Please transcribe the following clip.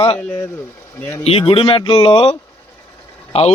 లేదు, నేను ఈ గుడిమెట్లలో ఆ.